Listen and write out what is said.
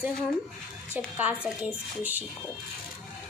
हम चिपका सकें स्क्विशी को।